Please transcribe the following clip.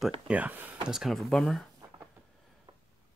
But yeah, that's kind of a bummer.